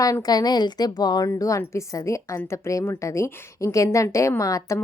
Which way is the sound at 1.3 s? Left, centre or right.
Left.